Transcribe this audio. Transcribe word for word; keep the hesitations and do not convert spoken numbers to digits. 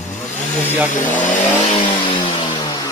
Як.